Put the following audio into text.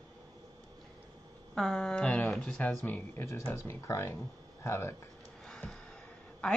I know, it just has me crying havoc.